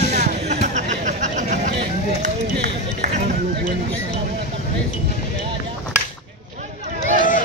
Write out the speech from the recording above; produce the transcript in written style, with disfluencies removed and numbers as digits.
Ahora lo bueno que está.